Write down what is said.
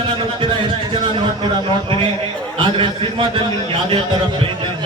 ಜನ ನೋಡ್ತೀರಾ, ಎಷ್ಟು ಜನ ನೋಡ್ತೀರಾ ನೋಡ್ತೀನಿ. ಆದ್ರೆ ಸಿನಿಮಾದಲ್ಲಿ ನಿಮ್ಗೆ ಯಾವುದೇ ತರ ಬೇಜಾರು.